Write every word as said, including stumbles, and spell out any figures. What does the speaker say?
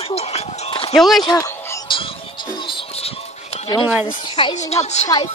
Junge, ich hab. Junge, das ist scheiße, ich hab scheiße.